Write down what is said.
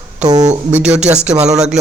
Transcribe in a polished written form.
তো ভিডিওটি আজকে ভালো লাগলে।